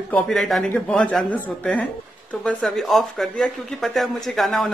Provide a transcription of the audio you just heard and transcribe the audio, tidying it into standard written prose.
Copyright आने के बहुत चांसेस होते हैं। तो बस अभी ऑफ कर दिया क्योंकि पता है मुझे गाना।